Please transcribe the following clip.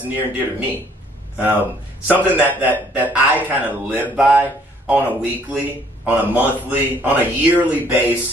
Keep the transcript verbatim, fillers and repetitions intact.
Near and dear to me. Um, something that, that, that I kind of live by on a weekly, on a monthly, on a yearly basis.